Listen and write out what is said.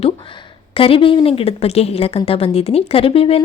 ಕರಿಬೇವಿನ ಗಿಡದ ಬಗ್ಗೆ ಹೇಳಕ್ಕಂತ ಬಂದಿದ್ದೀನಿ. ಕರಿಬೇವಿನ.